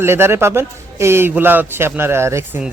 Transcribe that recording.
লেদারে পাবেন, এইগুলা হচ্ছে আপনার রেক্সিন।